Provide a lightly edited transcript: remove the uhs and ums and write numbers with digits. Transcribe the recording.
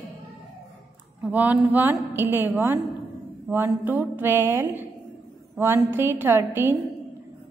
1 1 11, 1 2 12, 1 3 13.